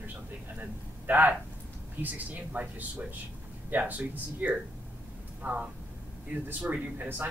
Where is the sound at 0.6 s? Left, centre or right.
Right.